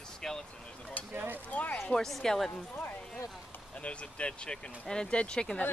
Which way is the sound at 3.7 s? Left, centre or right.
Centre.